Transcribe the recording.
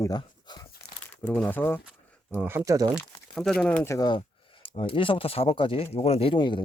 그러고 나서 함자전은 제가 1서부터 4번까지 요거는 4종이거든요.